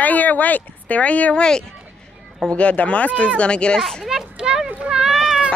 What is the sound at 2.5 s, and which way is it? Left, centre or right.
Speech, left.